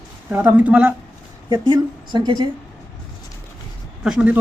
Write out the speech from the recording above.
तर आता मी तुम्हाला या तीन संख्येचे प्रश्न देतो.